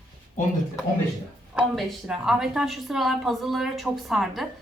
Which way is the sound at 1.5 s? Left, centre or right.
Centre.